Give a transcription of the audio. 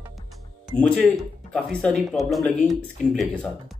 मुझे काफ़ी सारी प्रॉब्लम लगी स्क्रीन प्ले के साथ।